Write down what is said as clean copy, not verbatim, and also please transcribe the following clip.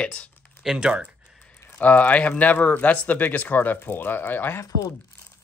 In dark. I have never, that's the biggest card I've pulled. I have pulled.